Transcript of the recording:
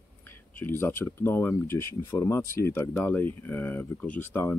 Czyli zaczerpnąłem gdzieś informacje i tak dalej, wykorzystałem.